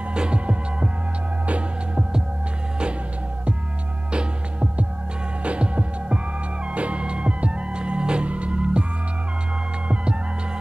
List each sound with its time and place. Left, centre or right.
0.1 s music: right
4.1 s music: right